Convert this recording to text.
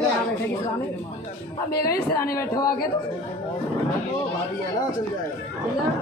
यहाँ बैठेगी सिराने। अब मैं गई सिराने बैठे हो आके तो। भाभी है ना, चल जाएगा। चल जाएगा।